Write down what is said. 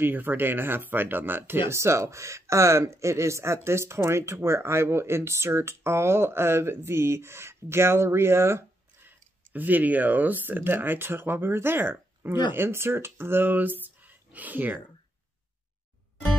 Be here for a day and a half if I'd done that too. Yeah. So it is at this point where I will insert all of the Galleria videos that I took while we were there. We will insert those here.